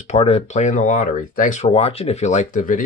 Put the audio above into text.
Part of playing the lottery. Thanks for watching. If you liked the video,